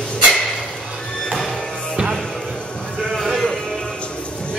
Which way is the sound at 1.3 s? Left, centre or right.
Centre.